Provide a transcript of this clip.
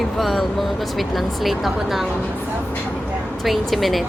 Well, mga kasweet lang, late ako ng 20 minutes.